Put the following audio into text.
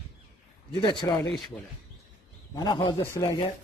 Juda chiroyli ish bo'ladi. Mana hozir sizlarga.